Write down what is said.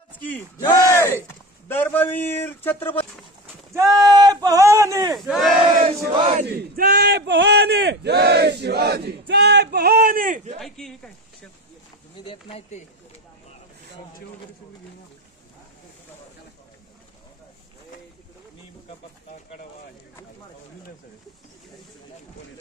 की जय. धर्मवीर छत्रपती. जय भवानी, जय शिवाजी, जय भवानी, जय शिवाजी, जय भवानी. तुम्ही देत नाही ते. नीम का पत्ता कड़वा है.